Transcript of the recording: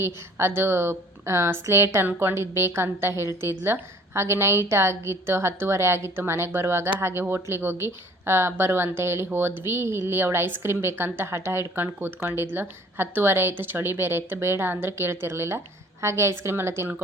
ಅದು ಸ್ಲೇಟ್ ಅಂದ್ಕೊಂಡು ಇದು ಬೇಕಂತ ಹೇಳ್ತಿದ್ಲು. ಹಾಗೆ ನೈಟ್ ಆಗಿತ್ತು, 10:30 ಆಗಿತ್ತು ಮನೆಗೆ ಬರುವಾಗ. ಹಾಗೆ ಹೋಟ್ಲಿಗೆ ಹೋಗಿ ಬರುವಂತ ಹೇಳಿ ಹೋದ್ವಿ. ಇಲ್ಲಿ ಅವಳು ಐಸ್ ಕ್ರೀಮ್ ಬೇಕಂತ ಹಠ ಹಿಡ್ಕೊಂಡು ಕೂತ್ಕೊಂಡಿದ್ಲು. 10:30 ಆಯಿತು, ಚಳಿ ಬೇರೆ ಇತ್ತು, ಬೇಡ ಅಂದರೆ ಕೇಳ್ತಿರ್ಲಿಲ್ಲ. ಹಾಗೆ ಐಸ್ ಕ್ರೀಮೆಲ್ಲ ತಿನ್ಕೊಂಡು.